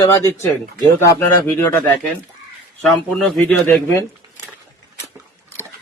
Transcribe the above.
সেবা দিচ্ছেন। যেহেতু আপনারা ভিডিওটা দেখেন, সম্পূর্ণ ভিডিও দেখবেন।